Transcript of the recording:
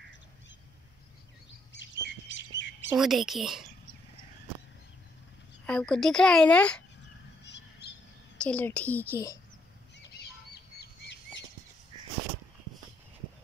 वो देखिए, आपको दिख रहा है ना? चलो ठीक है।